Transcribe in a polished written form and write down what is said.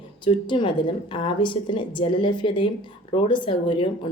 ചുറ്റുമതിലും ആവശ്യത്തിന് ജലലഭ്യതയും റോഡ് സൗകര്യവും.